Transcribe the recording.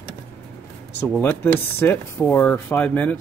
So we'll let this sit for 5 minutes.